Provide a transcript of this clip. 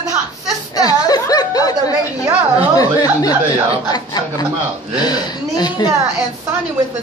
Hot sisters of the radio. Blazing today, I'm checking them out. Yeah. Nina and Sonia with us.